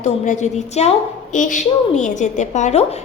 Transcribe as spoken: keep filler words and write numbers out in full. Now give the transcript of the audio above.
তোমরা যদি চাও এসেও নিয়ে যেতে পারো।